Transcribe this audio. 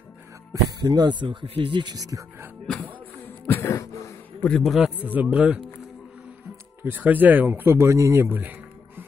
Финансовых и физических. Прибраться, забрать. То есть хозяевам, кто бы они ни были.